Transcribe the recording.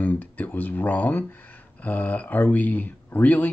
It was wrong. Are we really